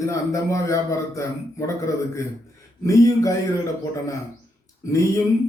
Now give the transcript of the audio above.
அந்த அம்மா வியாபாரத்தை முடக்கிறதுக்கு நீயும் காய்கறி கடை போட்டனா நீயும்.